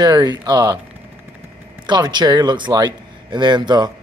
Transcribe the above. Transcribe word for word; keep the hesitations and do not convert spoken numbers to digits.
Cherry, uh, coffee cherry looks like, and then the